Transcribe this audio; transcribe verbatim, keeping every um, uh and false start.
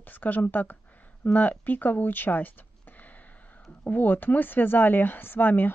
Скажем так, на пиковую часть. Вот, мы связали с вами